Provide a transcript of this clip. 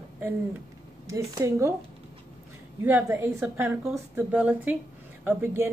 And they're single. You have the Ace of Pentacles, stability, a beginning.